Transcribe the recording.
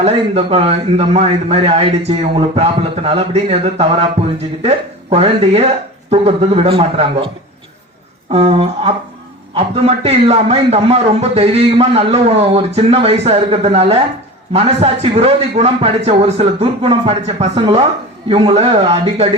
இந்த அம்மா இது மாதிரி ஆயிடுச்சு உங்களுக்கு ப்ராப்ளத்தினால அப்படின்னு ஏதோ தவறா புரிஞ்சுக்கிட்டு குழந்தைய தூக்கிறதுக்கு விட மாட்டாங்க. அது மட்டும் இல்லாம இந்த அம்மா ரொம்ப தெய்வீகமா நல்ல ஒரு சின்ன வயசா இருக்கிறதுனால மனசாட்சி விரோதி குணம் படிச்ச ஒரு சில துர்க்குணம் படிச்ச பசங்களும் இவங்கள அடிக்கடி.